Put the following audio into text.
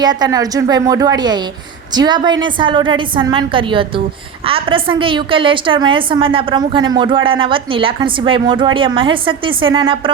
હતા અને અર્જુનભાઈ મોઢવાડિયાએ જીવાભાઈને શાલ ઓઢાડી સન્માન કર્યું હતું. આ પ્રસંગે યુકે લેસ્ટર મહેર સમાજના પ્રમુખ અને મોઢવાડાના વતની લાખણસિંહભાઈ મોઢવાડિયા, મહેર શક્તિ સેનાના પ્રમુખ.